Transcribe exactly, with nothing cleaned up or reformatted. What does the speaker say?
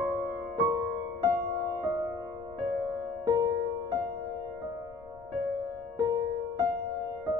(no speech)